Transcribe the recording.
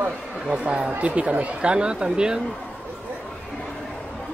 Ropa típica mexicana también.